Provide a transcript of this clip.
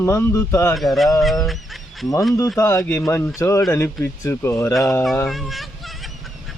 మందు తాగరా, మందు తాగి మంచోడనిపించుకోరా.